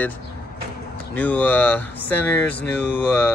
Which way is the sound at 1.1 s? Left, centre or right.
Centre.